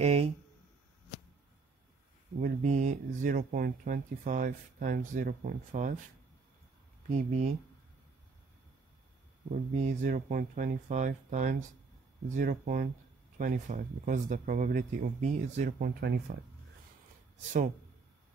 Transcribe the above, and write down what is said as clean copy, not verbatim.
A will be 0.25 times 0.5, PB will be 0.25 times 0.25, because the probability of B is 0.25. So